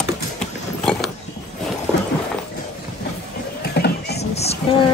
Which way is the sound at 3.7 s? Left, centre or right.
Left.